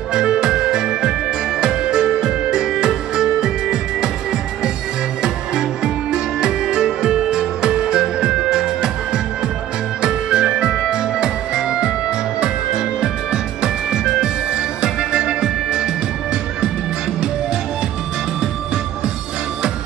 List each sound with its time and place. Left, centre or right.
0.1 s music: centre
6.1 s music: centre